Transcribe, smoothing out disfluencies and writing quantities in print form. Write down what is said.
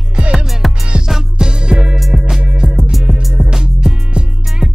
But wait a minute, something.